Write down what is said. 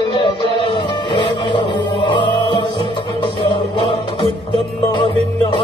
والدمع من.